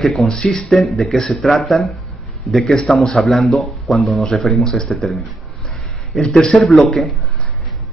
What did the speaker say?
Qué consisten, de qué se tratan, de qué estamos hablando cuando nos referimos a este término. El tercer bloque